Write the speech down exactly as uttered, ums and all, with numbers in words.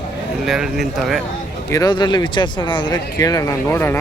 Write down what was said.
ಇಲ್ಲೆರಡು ನಿಂತವೆ. ಇರೋದ್ರಲ್ಲಿ ವಿಚಾರಿಸೋಣ ಅಂದರೆ ಕೇಳೋಣ, ನೋಡೋಣ.